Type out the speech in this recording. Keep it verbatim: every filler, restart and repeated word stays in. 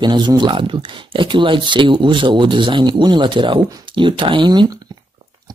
Apenas um lado. É que o LightSail usa o design unilateral e o Time.